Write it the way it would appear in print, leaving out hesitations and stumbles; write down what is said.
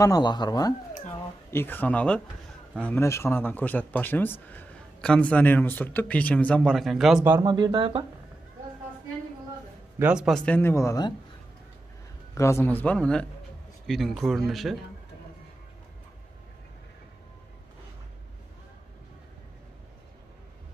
Xonali axir bu. Ikki xonali. Mana shu xonadan ko'rsatib boshlaymiz. Konditsionerimiz turibdi, pechimiz ham bor ekan. Gaz bormi bu yerda, opa? Gaz постоянный bo'ladi. Gaz постоянный bo'ladi. Gazimiz bor, mana uyning ko'rinishi.